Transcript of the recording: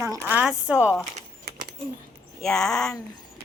Ng aso. Yan.